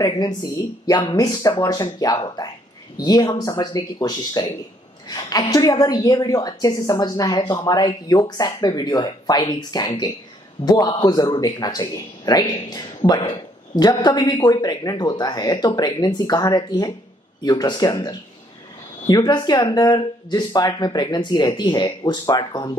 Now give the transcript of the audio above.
Pregnancy या missed abortion क्या होता है, ये हम समझने की कोशिश करेंगे। एक्चुअली अगर ये वीडियो अच्छे से समझना है तो हमारा एक योक सैक पे वीडियो है 5 वीक स्कैन के, वो आपको जरूर देखना चाहिए, राइट। बट जब कभी भी कोई प्रेग्नेंट होता है तो प्रेगनेंसी कहाँ रहती है? यूट्रस के अंदर। यूट्रस के अंदर जिस पार्ट में प्रेगनेंसी रहती है उस पार्ट को हम